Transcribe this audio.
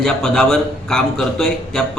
ज्या पदावर काम करतोय त्या.